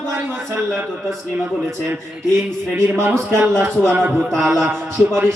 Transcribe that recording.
আলাইহি ওয়াসাল্লাম তাসলিমা বলেছেন, তিন শ্রেণীর মানুষকে আল্লাহ সুবহানাহু ওয়া তাআলা সুপারিশ।